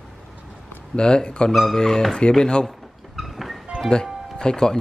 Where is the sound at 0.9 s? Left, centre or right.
Left.